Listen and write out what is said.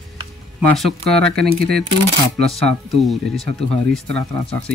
Masuk ke rekening kita itu H+1, jadi satu hari setelah transaksi.